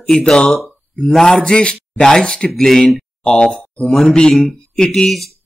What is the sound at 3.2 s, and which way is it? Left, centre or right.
Speech, centre.